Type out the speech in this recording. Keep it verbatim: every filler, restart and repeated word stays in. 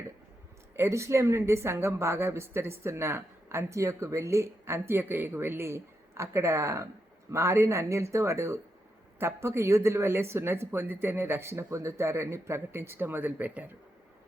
యెరూషలేం నుండి సంఘం బాగా విస్తరిస్తున్న అంతియొకయకు వెళ్ళి అంతియొకయకు వెళ్ళి అక్కడ మారిన అన్యులతో వారు తప్పక యూదుల వల్లే సున్నతి పొందితేనే రక్షణ పొందుతారని ప్రకటించడం మొదలుపెట్టారు.